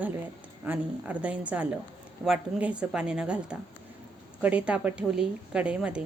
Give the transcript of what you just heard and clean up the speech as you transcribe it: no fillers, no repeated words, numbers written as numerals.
घालूयात आणि अर्धा इंच आलं वाटून घ्यायचं पाणी न घालता. कढई तापत ठेवली. कढईमध्ये.